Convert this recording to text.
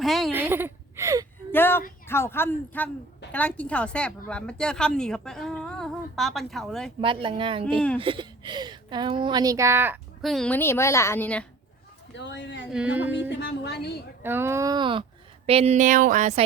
แห้งเลย เจอเข่าค่ำค่ำกำลังกินข้าวแซ่บแบบว่ามาเจอค่ำนี่เขาไปเออปลาปันเข่าเลย บัดละงางติ อืม เอาอันนี้ก็เพึ่งมื้อนี้บ่ล่ะอันนี้นะ โดยแม่น้องมีซื้อมาเมื่อวานนี้ อ๋อเป็นแนวใส่